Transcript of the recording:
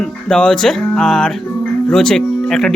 দেওয়া হয়েছে, আর রয়েছে একটা।